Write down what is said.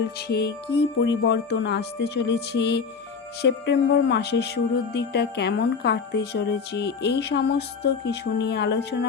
চলছে, কী পরিবর্তন আসতে চলেছে, সেপ্টেম্বর মাসের শুরুর দিকটা কেমন কাটতে চলেছে, এই সমস্ত কিছু নিয়ে আলোচনা।